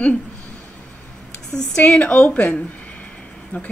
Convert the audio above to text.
So staying open.